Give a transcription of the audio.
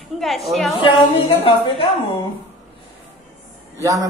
Enggak, Xiaomi. Xiaomi kan HP kamu. Ya.